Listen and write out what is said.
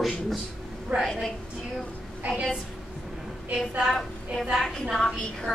Portions? Right, like, do you, I guess, if that cannot be